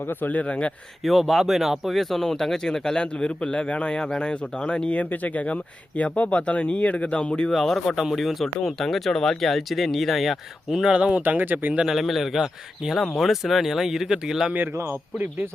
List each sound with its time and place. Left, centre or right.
0.0 s speech: left
1.0 s speech: centre
7.5 s speech: centre
10.8 s speech: right
11.2 s speech: right
11.9 s speech: centre
14.5 s speech: right